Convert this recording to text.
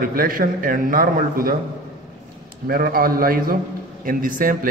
Reflection and normal to the mirror all lies in the same plane.